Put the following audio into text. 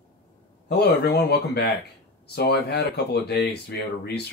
Hello everyone, welcome back. So I've had a couple of days to be able to research.